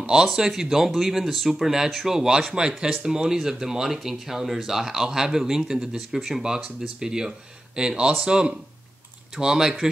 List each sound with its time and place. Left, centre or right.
0.0 s speech: centre